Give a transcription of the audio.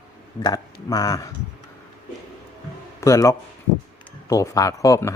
ดัดมา เพื่อล็อก ตัวฝาครอบนะ